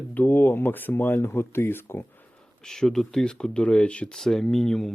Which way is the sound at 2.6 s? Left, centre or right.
Centre.